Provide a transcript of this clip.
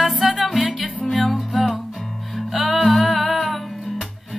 Passa da me che fumiamo un po'. Oh.